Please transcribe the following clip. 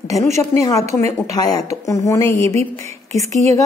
धनुष अपने हाथों में उठाया तो उन्होंने ये भी किसकी जगह?